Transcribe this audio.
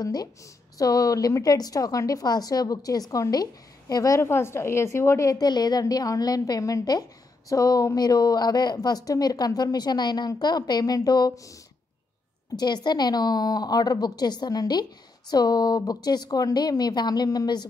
ఉంది. So limited stock అండి, ఫాస్ట్గా బుక్ చేసుకోండి. ఎవరు ఫస్ట్, సిఓడి అయితే లేదండి, ఆన్లైన్ పేమెంటే. సో మీరు అవే ఫస్ట్ మీరు కన్ఫర్మేషన్ అయినాక పేమెంటు చేస్తే నేను ఆర్డర్ బుక్ చేస్తానండి. సో బుక్ చేసుకోండి మీ ఫ్యామిలీ మెంబర్స్.